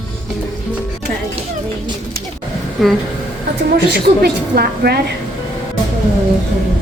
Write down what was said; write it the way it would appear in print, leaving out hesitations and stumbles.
A ty możesz kupić flatbread.